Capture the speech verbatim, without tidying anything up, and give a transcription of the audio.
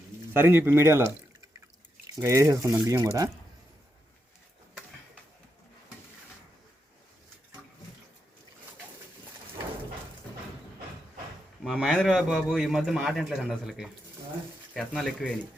సరే అని చెప్పి మీడియాలో ఇంకా వేసేసుకుందాం బియ్యం కూడా. మా మహేంద్ర బాబు ఈ మధ్య మాట వింటలేదండి అసలుకి, పెత్తనాలు ఎక్కువైనాయి.